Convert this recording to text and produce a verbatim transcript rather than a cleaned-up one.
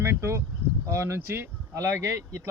Government నుంచి అలాగే ఇట్లా.